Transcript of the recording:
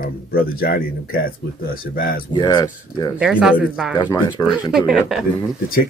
Brother Johnny and them cats with Shabazz wings. Yes. Their sauce is bomb. That's my inspiration too. Yeah. The chicken.